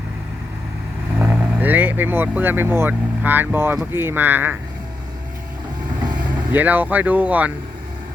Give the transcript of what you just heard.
เละไปหมดเปื้อนไปหมดผ่านบอยเมื่อกี้มาฮะ เดี๋ยวเราค่อยดูก่อน